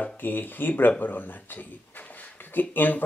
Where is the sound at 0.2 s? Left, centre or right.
Left.